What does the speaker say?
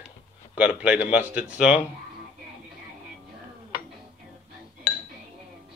Got to play the mustard song.